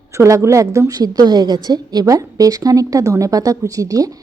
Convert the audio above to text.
ছোলাগুলো একদম সিদ্ধ হয়ে গেছে। এবার বেশ খানিকটা ধনেপাতা কুচি দিয়ে।